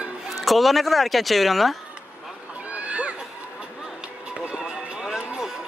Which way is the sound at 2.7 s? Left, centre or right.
Right.